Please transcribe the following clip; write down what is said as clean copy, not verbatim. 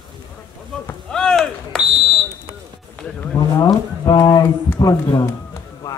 Ball out 22-15।